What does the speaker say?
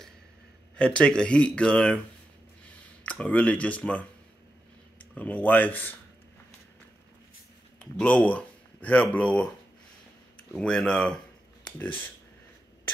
Had to take a heat gun, or really just my wife's blower, hair blower, when this.